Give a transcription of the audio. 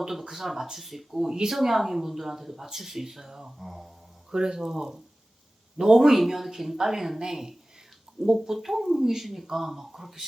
그 사람 맞출 수 있고 이성향인 분들한테도 맞출 수 있어요. 그래서 너무 이면 기는 빨리는데 뭐 보통이시니까 막 그렇게.